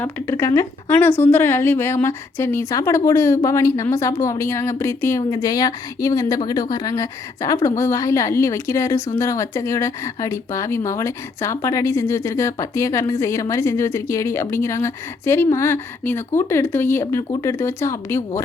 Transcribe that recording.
சாப்பிட்டுட்டு இருக்காங்க. ஆனால் சுந்தரம் அள்ளி வேகமாக, சரி நீ சாப்பாடை போடு பவானி, நம்ம சாப்பிடுவோம் அப்படிங்கிறாங்க. பிரீத்தி இவங்க ஜெயா இவங்க இந்த பக்கத்து உட்காடுறாங்க. சாப்பிடும்போது வாயில் அள்ளி வைக்கிறாரு சுந்தரம். வச்ச கையோட, அடி பாவி மவளே, சாப்பாடு அடி செஞ்சு வச்சிருக்க, பத்தியக்காரனுக்கு செய்கிற மாதிரி செஞ்சு வச்சிருக்கியடி அப்படிங்கிறாங்க. சரிம்மா நீ இந்த கூட்டு எடுத்து வை அப்படின்னு கூட்டு எடுத்து வச்சா அப்படியே.